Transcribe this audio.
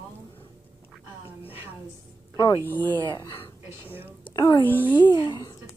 Oh yeah. Oh yeah.